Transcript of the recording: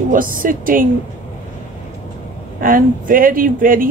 Was sitting and very, very